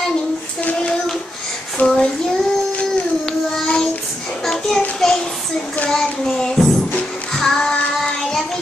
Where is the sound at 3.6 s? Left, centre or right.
Centre.